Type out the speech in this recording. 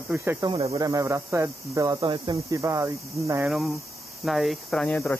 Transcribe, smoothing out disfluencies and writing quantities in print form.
Už se k tomu nebudeme vracet, byla to, myslím, chyba nejenom na jejich straně, trošku.